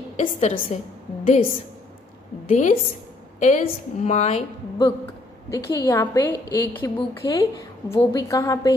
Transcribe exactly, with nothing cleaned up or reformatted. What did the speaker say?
इस तरह से this, this is my book. देखिए यहाँ पे एक ही बुक है, वो भी कहाँ पे।